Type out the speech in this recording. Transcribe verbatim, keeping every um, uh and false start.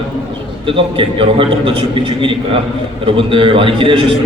아주 뜨겁게 여러 활동도 준비 중이니까요. 여러분들 많이 기대해 주셨으면.